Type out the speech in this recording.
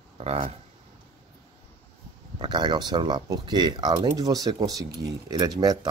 Para carregar o celular, porque além de você conseguir, ele é de metal.